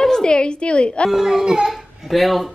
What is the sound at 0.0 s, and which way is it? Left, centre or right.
A woman's voice, left.